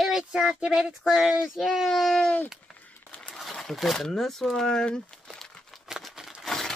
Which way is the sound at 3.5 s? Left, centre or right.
Centre.